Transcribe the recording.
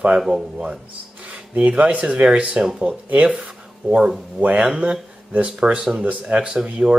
Five of Wands. The advice is very simple. If or when this person, this ex of yours,